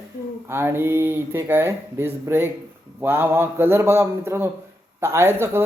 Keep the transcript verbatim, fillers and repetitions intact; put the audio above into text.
आणि इथे काय डिस्क ब्रेक. वा वा, कलर बघा मित्रांनो, टायरचा कलर.